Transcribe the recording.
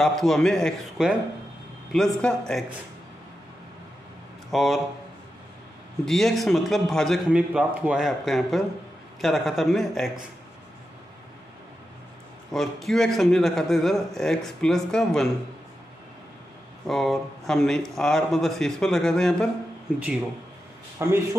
प्राप्त हुआ हमें x square plus का x, और dx मतलब भाजक हमें प्राप्त हुआ है आपका यहाँ पर क्या रखा था हमने x, और qx हमने रखा था इधर x plus का 1, और हमने r मतलब शेषफल रखा था यहाँ पर 0। हमें।